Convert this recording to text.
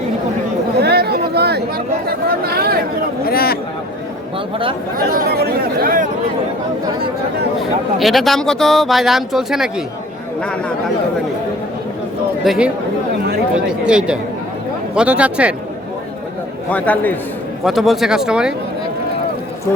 এটা দাম কত ভাই? দাম চলছে নাকি? না না, দাম চলেনি। দেখি এইটা কত চাচ্ছেন? 45। কত বলছে কাস্টমারে?